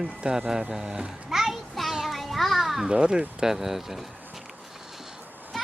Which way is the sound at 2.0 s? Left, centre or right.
Centre.